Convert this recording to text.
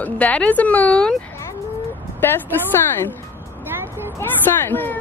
That is a moon. That's the sun. Sun.